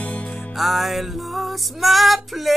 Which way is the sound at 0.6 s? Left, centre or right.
Centre.